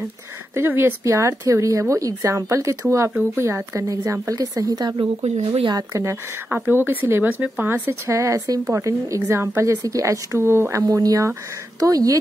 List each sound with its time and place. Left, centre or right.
0.6 s speech: right
4.9 s speech: right
5.8 s speech: right
6.5 s speech: right
7.8 s speech: right
10.8 s speech: right